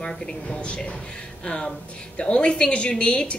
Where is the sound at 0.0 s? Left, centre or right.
Centre.